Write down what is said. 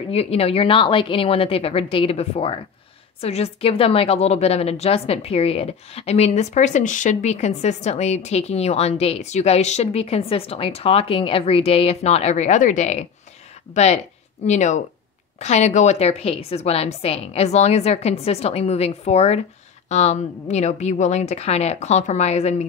You're not like anyone that they've ever dated before. So just give them like a little bit of an adjustment period. I mean, this person should be consistently taking you on dates. You guys should be consistently talking every day, if not every other day. But, you know, kind of go at their pace is what I'm saying. As long as they're consistently moving forward, you know, be willing to kind of compromise and meet